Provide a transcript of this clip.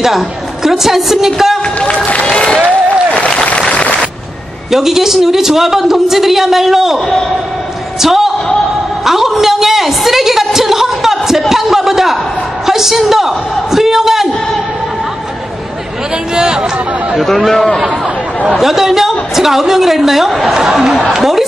그렇지 않습니까? 여기 계신 우리 조합원 동지들이야말로 저 9명의 쓰레기 같은 헌법 재판관보다 훨씬 더 훌륭한 8명. 8명? 제가 9명이라 했나요? 머리